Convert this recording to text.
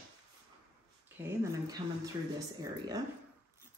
Okay, and then I'm coming through this area.